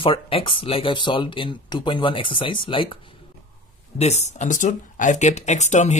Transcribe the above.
For x, like I've solved in 2.1 exercise, like this. Understood? I've kept x term here.